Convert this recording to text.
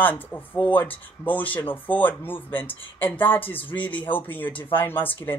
Month of forward motion or forward movement, and that is really helping your divine masculine.